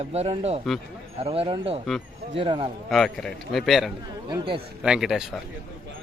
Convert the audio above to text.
72 62 04. Okay right. మీ పేరండి? వెంకటేష్. వెంకటేశ్వర్.